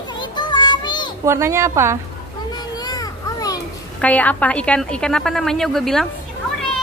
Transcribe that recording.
Itu Ari. Warnanya apa? Warnanya orange. Kayak apa? Ikan apa namanya gue bilang? Orange.